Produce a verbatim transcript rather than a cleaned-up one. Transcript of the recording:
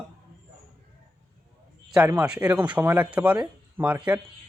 চার মাস এরকম সময় লাগতে পারে মার্কেট।